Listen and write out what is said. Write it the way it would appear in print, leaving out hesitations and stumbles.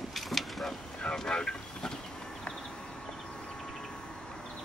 Tower Road.